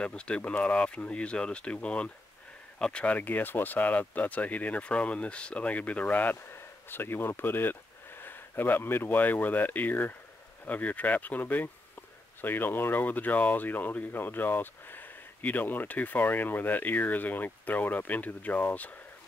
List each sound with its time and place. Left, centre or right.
0.0 s speech: centre